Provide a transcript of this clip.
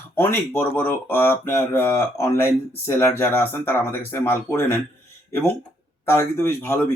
অনেক বড় বড় আপনার অনলাইন সেলার যারা আছেন তারা আমাদের কাছ থেকে মাল করে নেন এবং তারা কিন্তু বেশ ভালো।